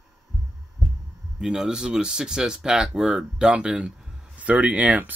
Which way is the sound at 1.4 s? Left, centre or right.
Centre.